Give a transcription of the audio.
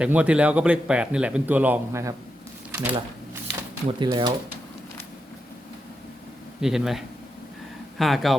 แต่งวดที่แล้วก็เลข8นี่แหละเป็นตัวรองนะครับ ไหนล่ะ งวดที่แล้ว นี่เห็นไหม59